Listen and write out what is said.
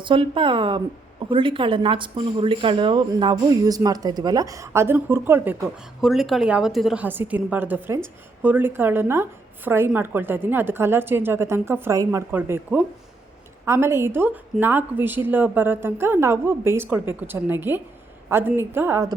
ಸ್ವಲ್ಪ ಹುರುಳಿಕಾಳು, 4 ಸ್ಪೂನ್ ಹುರುಳಿಕಾಳು ನಾವು ಯೂಸ್ ಮಾಡ್ತಾಯಿದ್ದೀವಲ್ಲ, ಅದನ್ನು ಹುರ್ಕೊಳ್ಬೇಕು. ಹುರುಳಿಕಾಳು ಯಾವತ್ತಿದ್ರೂ ಹಸಿ ತಿನ್ನಬಾರ್ದು ಫ್ರೆಂಡ್ಸ್. ಹುರುಳಿಕಾಳನ್ನು ಫ್ರೈ ಮಾಡ್ಕೊಳ್ತಾ ಇದ್ದೀನಿ. ಅದು ಕಲರ್ ಚೇಂಜ್ ಆಗೋ ತನಕ ಫ್ರೈ ಮಾಡ್ಕೊಳ್ಬೇಕು. ಆಮೇಲೆ ಇದು 4 ವಿಶಿಲ್ ಬರೋ ತನಕ ನಾವು ಬೇಯಿಸ್ಕೊಳ್ಬೇಕು ಚೆನ್ನಾಗಿ. ಅದನ್ನೀಗ ಅದು.